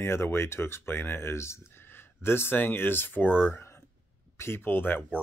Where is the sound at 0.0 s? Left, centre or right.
Left.